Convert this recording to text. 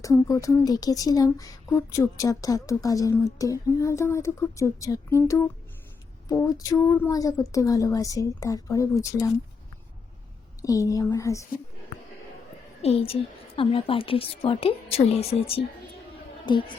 প্রথম প্রথম দেখেছিলাম খুব চুপচাপ থাকতো কাজের মধ্যে। আমি ভাবতাম হয়তো খুব চুপচাপ, কিন্তু প্রচুর মজা করতে ভালোবাসে। তারপরে বুঝলাম। এই যে আমার হাজব্যান্ড। এই যে আমরা পার্টির স্পটে চলে এসেছি। দেখ।